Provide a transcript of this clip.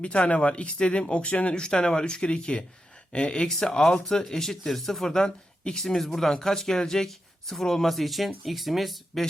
Bir tane var, x dedim. Oksijenden 3 tane var. 3 kere 2. Eksi 6 eşittir 0'dan. X'imiz buradan kaç gelecek? 0 olması için x'imiz 5.